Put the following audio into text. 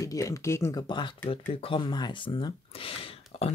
Die dir entgegengebracht wird, willkommen heißen. Ne? Und